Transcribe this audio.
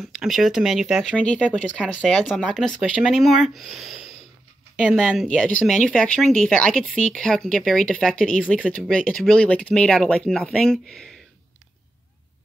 I'm sure that's a manufacturing defect, which is kind of sad, so I'm not going to squish them anymore. And then, yeah, just a manufacturing defect. I could see how it can get very defected easily because it's really like it's made out of like nothing.